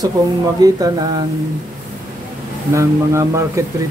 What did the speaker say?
Sa pamamagitan ng mga market.